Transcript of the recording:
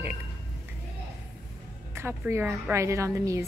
Copyrighted on the music.